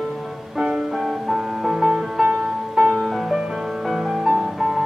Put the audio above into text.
(no speech)